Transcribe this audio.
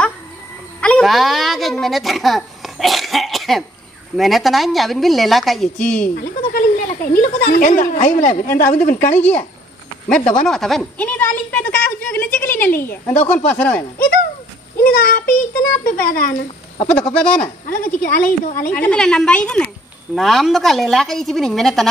Aling ka gen mene tana. Mene tanañ abin bin lela kaiye chi? Aling ko do kaling lela kai, nilu ko do aling. Endo ayum le bin, endo abin do bin kani giya? Med do banoa taben? Ini do aling pa do ka huju akana, chikaling neliye? Endo okon pa seno ena? Idu, ini do api tana, ape pe adana. Ape do kape adana? Ale do chika, ale do, ale do le nambai tana. Nam do ka lela kaiye chi biniñ mene tana.